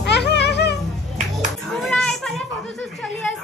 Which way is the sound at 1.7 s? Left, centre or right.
Centre.